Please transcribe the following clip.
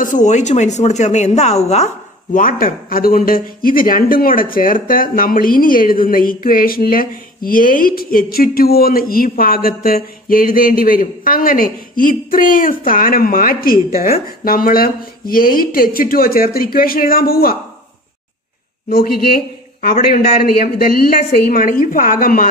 OH മൈനസും കൂടെ ചേർന്ന് എന്താവുക? Water. അതുകൊണ്ട് ഇത് രണ്ടും കൂടെ ചേർത്ത് നമ്മൾ ഇനി എഴുതുന്ന ഇക്വേഷനിൽ 8H2O എന്ന് ഈ ഭാഗത്ത് എഴുതേണ്ടി വരും. അങ്ങനെ ഇത്രയും സ്ഥാനം മാറ്റിയിട്ട് നമ്മൾ 8H2O ചേർത്ത് ഇക്വേഷൻ എഴുതാൻ പോവുക. നോക്കിക്കേ, അവിടെ ഉണ്ടായിരുന്ന എം ഇതെല്ലാം സെയിം ആണ്. ഈ ഭാഗം.